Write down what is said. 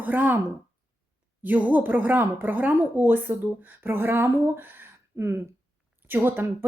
Програму, його програму, програму осуду, програму чого там.